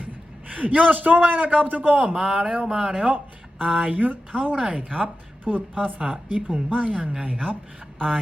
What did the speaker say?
ยชต่อไปนะครับทุกคนมาแล้วมาแล้วอายุเท่าไหร่ครับ พูดภาษาญี่ปุ่นว่ายังไงครับอา